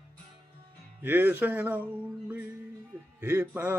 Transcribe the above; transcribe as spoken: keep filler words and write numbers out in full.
Yes, and only if my